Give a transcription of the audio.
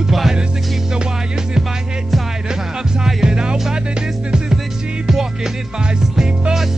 Fighters to keep the wires in my head tighter. I'm tired out by the distances achieved, walking in my sleep. Thoughts.